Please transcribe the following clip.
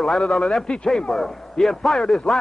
Landed on an empty chamber. He had fired his last.